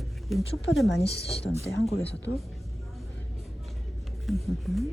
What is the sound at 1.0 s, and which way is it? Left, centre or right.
Speech, centre.